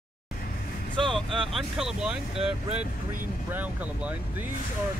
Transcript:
So, I'm colorblind, red, green, brown colorblind. These are a